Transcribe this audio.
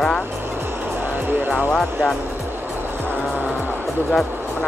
Dirawat dan petugas.